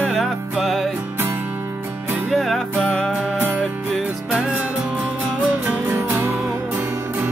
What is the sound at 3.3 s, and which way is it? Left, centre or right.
Music, right.